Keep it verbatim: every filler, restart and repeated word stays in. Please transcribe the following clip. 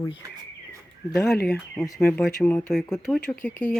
Далі, ось ми бачимо той куточок, який я.